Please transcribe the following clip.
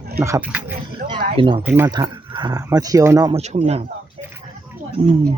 นะครับ พี่น้องเพิ่นมาเที่ยวเนาะ มาชมน้ำ